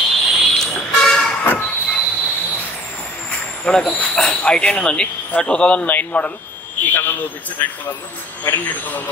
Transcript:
ఇక్కడ i10 ఉందండి, 2009 model. ఈ కలర్లో చూపించి రెడ్ కలర్లో, red and red కలర్లో.